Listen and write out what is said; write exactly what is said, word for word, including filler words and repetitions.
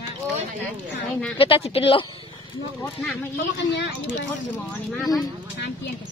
ไปนะ ไปตาสิเป็นลม กดน้ำมาอีกอันเนี้ยมีกดอยู่หมอนี่มาห้ามเพียง.